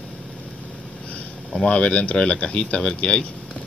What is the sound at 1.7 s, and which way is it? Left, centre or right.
Speech, left.